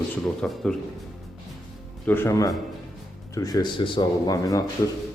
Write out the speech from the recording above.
Ölçülü otaqdır. Döşəmə Türkiyə istehsalı laminatdır.